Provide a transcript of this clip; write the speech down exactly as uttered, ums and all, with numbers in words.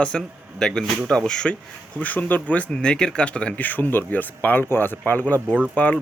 আছেন দেখবেন ভিডিওটা অবশ্যই। খুবই সুন্দর ড্রেস, নেকের কাজটা দেখেন কি সুন্দর ভিউয়ার্স, পার্ল করা আছে, পার্লগুলো বোল্ড পার্ল।